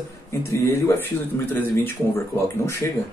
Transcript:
entre ele e o FX 8320 com overclock, não chega.